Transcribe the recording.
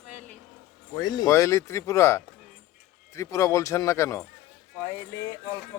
কোয়েলি। কয়েলি ত্রিপুরা। ত্রিপুরা বলছেন না কেন? কয়েলে অল্প।